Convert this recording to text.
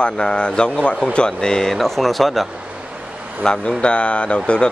Bạn giống các bạn không chuẩn thì nó không năng suất được, làm chúng ta đầu tư rất.